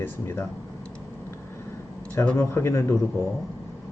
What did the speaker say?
되겠습니다. 자, 그러면 확인을 누르고.